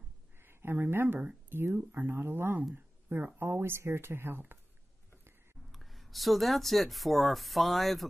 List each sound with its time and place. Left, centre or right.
0.4 s speech: right
2.7 s a sound: right
3.3 s speech: right
5.7 s speech: centre